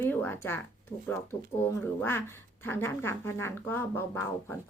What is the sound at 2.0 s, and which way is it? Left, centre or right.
Speech, centre.